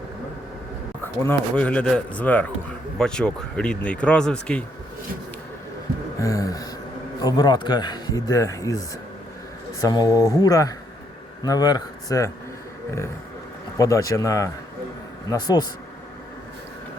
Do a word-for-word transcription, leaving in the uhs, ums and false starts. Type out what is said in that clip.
Воно виглядає зверху. Бачок рідний кразовський. Е, Обратка йде із самого гура наверх. Це е, подача на насос.